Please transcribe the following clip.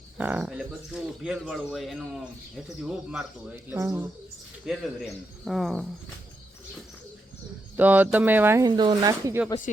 એટલે બધું ભેજ વાળું હોય, એનો હેઠેથી ઊભ મારતું હોય, એટલે બધું ભેજ જ રહે એમ. હા, તો તમે વાહિંદો નાખી દો પછી.